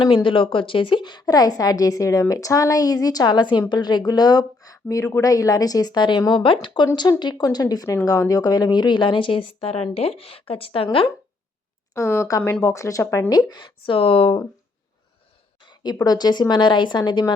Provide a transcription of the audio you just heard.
ఇందులోకి వచ్చేసి rice add చేసేయడమే. చాలా ఈజీ, చాలా సింపుల్. రెగ్యులర్ మీరు కూడా ఇలానే చేస్తారేమో, బట్ కొంచెం ట్రిక్ కొంచెం డిఫరెంట్గా ఉంది. ఒకవేళ మీరు ఇలానే చేస్తారంటే ఖచ్చితంగా కమెంట్ బాక్స్లో చెప్పండి. సో ఇప్పుడు వచ్చేసి మన రైస్ అనేది.